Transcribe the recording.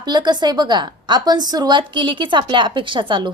आपलं कसं आहे बघा, आपण सुरुवात केली कीच आपल्या अपेक्षा चालू.